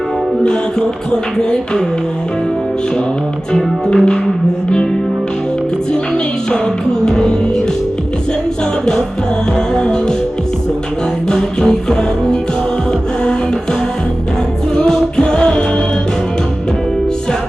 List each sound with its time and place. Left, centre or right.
0.4 s music: centre
3.5 s music: centre
7.0 s music: centre
9.7 s music: centre
11.3 s music: centre
14.8 s music: centre